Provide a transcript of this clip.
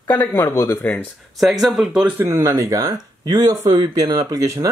Connect ಮಾಡ್ಬೋದು friends. So example ತೋರಿಸ್ತೀನಿ ನಾನೀಗ UFO VPN application.